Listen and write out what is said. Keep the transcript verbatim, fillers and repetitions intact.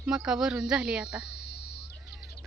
मका भरून झाली आता.